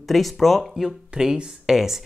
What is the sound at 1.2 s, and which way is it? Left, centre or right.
Speech, centre.